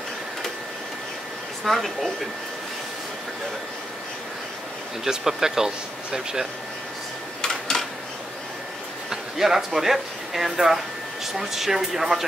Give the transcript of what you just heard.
It's not even open. Forget it. And just put pickles. Same shit. Yeah, that's about it. And just wanted to share with you how much I